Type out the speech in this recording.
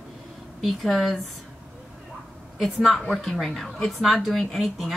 because it's not working right now. It's not doing anything.